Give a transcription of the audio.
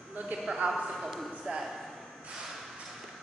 Looking for obstacles instead.